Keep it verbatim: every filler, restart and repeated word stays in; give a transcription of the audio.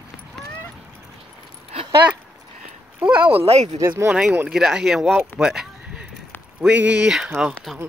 Well, I was lazy this morning. I ain't want to get out here and walk, but we, oh, don't.